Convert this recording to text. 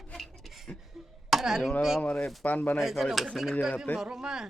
ওনারা আমার পান বানায় খাওয়াইতেছে নিজের হাতে। Ma.